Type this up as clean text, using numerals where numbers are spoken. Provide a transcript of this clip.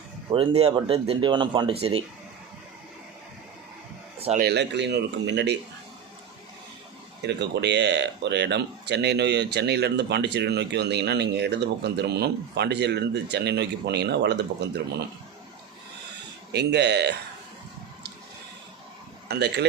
கொழுந்தியாப்பட்டு திண்டிவனம் பாண்டிச்சேரி சாலையில் கிளியனூருக்கு முன்னாடி இருக்கக்கூடிய ஒரு இடம். சென்னையிலேருந்து பாண்டிச்சேரி நோக்கி வந்தீங்கன்னா நீங்கள் இடது பக்கம் திரும்பணும். பாண்டிச்சேரியிலேருந்து சென்னை நோக்கி போனீங்கன்னா வலது பக்கம் திரும்பணும். இங்கே அந்த கிளை.